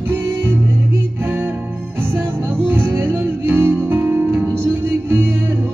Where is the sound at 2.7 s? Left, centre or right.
Right.